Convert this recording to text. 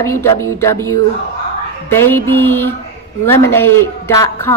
www.babylemonade.com.